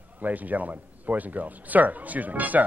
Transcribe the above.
Ladies and gentlemen, boys and girls. Sir, excuse me, sir.